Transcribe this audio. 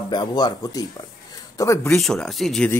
ব্যবহার হতেই পারে। তবে বৃষ রাশি যেদিকে।